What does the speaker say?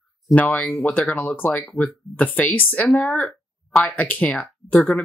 knowing what they're going to look like with the face in there, I can't. They're going to